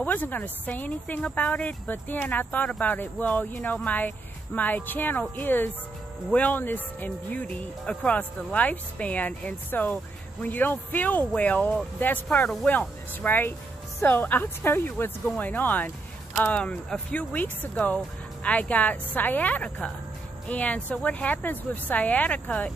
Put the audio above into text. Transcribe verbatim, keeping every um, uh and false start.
I wasn't gonna say anything about it, but then I thought about it. Well, you know, my, my channel is wellness and beauty across the lifespan. And so when you don't feel well, that's part of wellness, right? So I'll tell you what's going on. Um, a few weeks ago, I got sciatica. And so what happens with sciatica